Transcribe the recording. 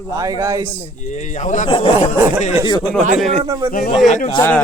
Hi guys.